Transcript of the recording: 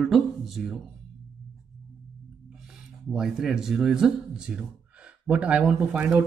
To 0. Y3 at 0 is 0. But I want to find out.